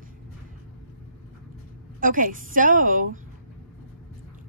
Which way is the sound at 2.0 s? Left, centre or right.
Right.